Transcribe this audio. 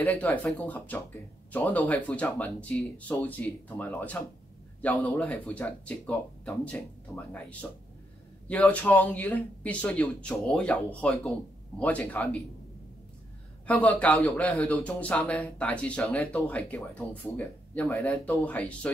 咧都係分工合作嘅，左腦係負責文字、數字同埋邏輯，右腦咧係負責直覺、感情同埋藝術。要有創意咧，必須要左右開弓，唔可以淨靠一面。香港嘅教育咧，去到中三咧，大致上咧都係極為痛苦嘅，因為咧都係需。